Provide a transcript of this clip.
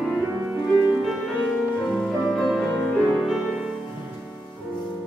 (no speech)